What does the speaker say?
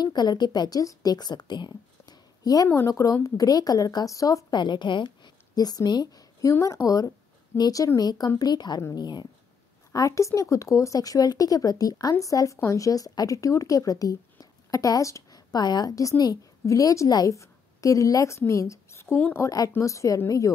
Colour के patches देख सकते हैं। यह monochrome grey colour का सॉफ्ट पैलेट है जिसमें ह्यूमन और नेचर में कंप्लीट हार्मनी है। आर्टिस्ट ने खुद को सेक्सुअलिटी के प्रति अनसेल्फ कॉन्शियस एटीट्यूड के प्रति अटैच्ड पाया, जिसने विलेज लाइफ के रिलैक्स मीन्स सुकून और एटमॉस्फेयर में।